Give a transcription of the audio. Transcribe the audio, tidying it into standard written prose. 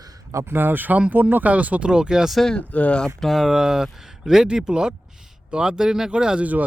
আপনার সম্পূর্ণ কাগজপত্র ওকে আছে, আপনার রেডি প্লট। তো আর দেরি না করে আজই যোগাযোগ।